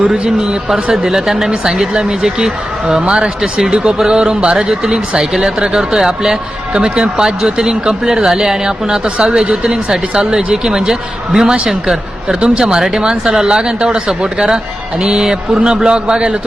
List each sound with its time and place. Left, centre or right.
0.1 s speech: centre
4.5 s speech: centre
12.4 s speech: right